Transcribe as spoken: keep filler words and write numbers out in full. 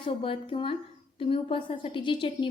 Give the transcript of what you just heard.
सोबत किंवा तुम्ही उपवासासाठी जी चटणी.